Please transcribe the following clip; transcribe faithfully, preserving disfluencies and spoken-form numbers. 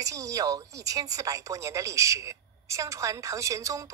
今已有一千四百多年的历史。相传唐玄宗。